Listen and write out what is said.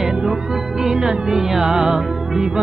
दुख की नदियाँ। जीवन।